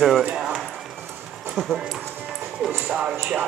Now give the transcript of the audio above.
To it. Little side shot.